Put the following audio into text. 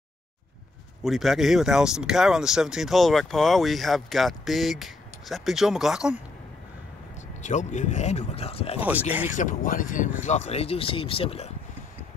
Woody Packer here with Alistair Mackay on the 17th hole, Rec Par. We have got Big... Is that Big Joe McLaughlin? Joe, Andrew McLaughlin. I think you get mixed up with Waddington and McLaughlin. They do seem similar.